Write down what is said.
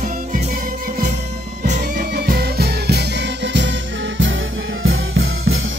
(no speech)